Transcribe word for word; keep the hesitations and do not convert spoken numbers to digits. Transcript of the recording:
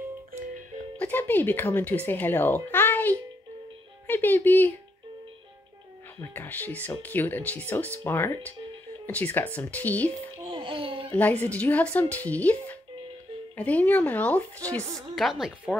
What's that baby coming to say hello? Hi. Hi, baby. Oh my gosh, she's so cute and she's so smart. And she's got some teeth. Eliza, did you have some teeth? Are they in your mouth? She's got like four.